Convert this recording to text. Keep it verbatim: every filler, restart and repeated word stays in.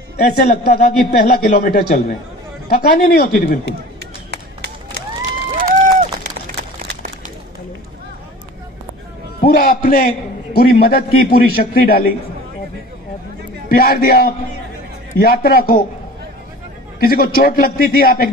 ऐसे लगता था कि पहला किलोमीटर चल रहे हैं, थकानी नहीं होती थी बिल्कुल। पूरा अपने पूरी मदद की, पूरी शक्ति डाली, प्यार दिया यात्रा को। किसी को चोट लगती थी आप।